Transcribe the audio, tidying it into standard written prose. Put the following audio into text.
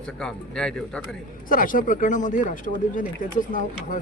काम न्यायदेवता करेल. सर, अशा प्रकरणामध्ये राष्ट्रवादीच्या नेत्याचंच नाव.